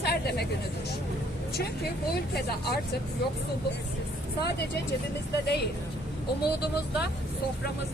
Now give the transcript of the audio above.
Yeter deme günüdür. Çünkü bu ülkede artık yoksulluk sadece cebimizde değil, umudumuzda, soframızda.